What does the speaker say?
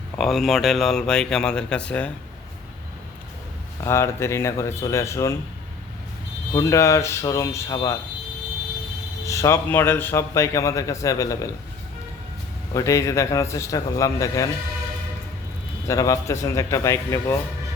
All model, all bike আমাদের কাছে। আর দেরি না করে চলে আসুন হুন্ডার শোরুম সাভার। সব মডেল, সব বাইক আমাদের কাছে অ্যাভেলেবেল। ওইটাই যে দেখানোর চেষ্টা করলাম। দেখেন, যারা ভাবতেছেন যে একটা বাইক নেব।